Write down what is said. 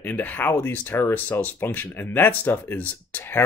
into how these terrorist cells function. And that stuff is terrifying.